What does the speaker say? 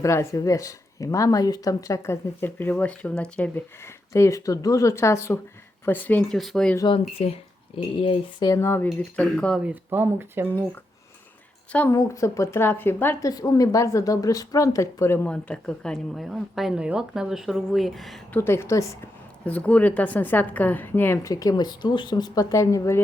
Obraził, wiesz. I mama już tam czeka z niecierpliwością na ciebie. Ty już tu dużo czasu poświęcił swojej żonce i jej synowi Wiktorkowi. Pomógł czym mógł. Co mógł, co potrafi. Bartoś umie bardzo dobrze sprzątać po remontach, kochani moi. On fajno i okna wyszorowuje. Tutaj ktoś z góry, ta sąsiadka, nie wiem, czy jakiemuś tłuszczem z patelni.